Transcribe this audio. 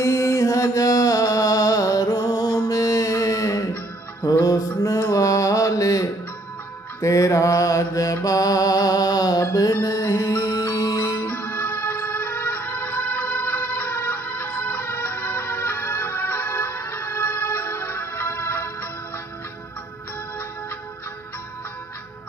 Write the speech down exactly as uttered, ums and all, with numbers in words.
हजारों में, हुस्न वाले तेरा जवाब नहीं।